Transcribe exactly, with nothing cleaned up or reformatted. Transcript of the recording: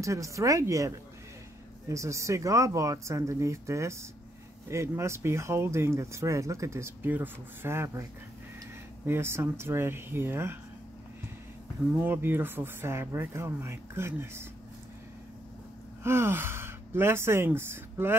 To the thread yet. There's a cigar box underneath this. It must be holding the thread. Look at this beautiful fabric. There's some thread here. More beautiful fabric. Oh my goodness. Oh, blessings. Blessings.